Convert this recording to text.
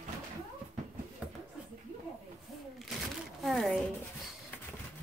Alright.